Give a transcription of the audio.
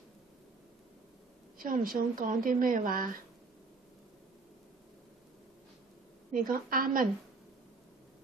想唔想講啲咩話？你講阿門。